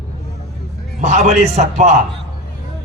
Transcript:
Mahabali Satpal.